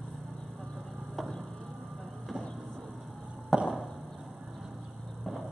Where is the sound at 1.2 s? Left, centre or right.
Centre.